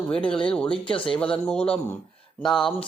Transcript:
வீடுகளில் ஒலிக்க செய்வதன் மூலம் நாம்